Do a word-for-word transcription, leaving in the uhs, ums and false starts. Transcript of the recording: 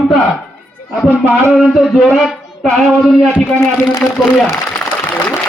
आपण महाराजांचं जोरात टाळ्या वाजून या ठिकाणी अभिनंदन करूया.